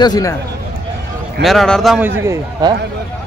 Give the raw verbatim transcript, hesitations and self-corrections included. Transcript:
না মেরাটার দাম হয়েছে কি? হ্যাঁ।